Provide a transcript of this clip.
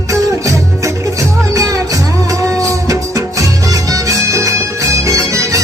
तो चकचक सोन्याचा.